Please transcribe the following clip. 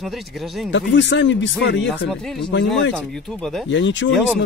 Смотрите, гражданин, Так вы сами без фар ехали, вы насмотрелись, не знаю, понимаете? Там, Ютуба, да? Я ничего не вам.